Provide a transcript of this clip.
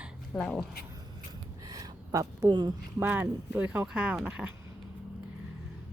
เรา ปรับปรุงบ้านโดยคร่าวๆนะคะ